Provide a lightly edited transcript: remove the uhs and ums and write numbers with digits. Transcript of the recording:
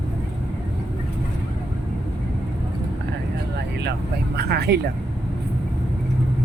อะไรเหรอใบไม้เหรอ